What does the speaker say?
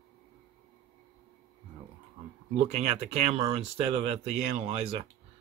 I'm looking at the camera instead of at the analyzer.